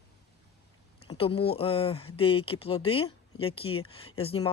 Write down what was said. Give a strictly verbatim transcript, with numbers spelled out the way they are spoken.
Тому е, деякі плоди, які я знімала.